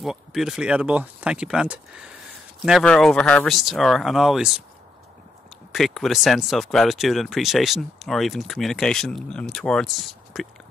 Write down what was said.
Beautifully edible. Thank you, plant. Never overharvest, and always pick with a sense of gratitude and appreciation, or even communication towards.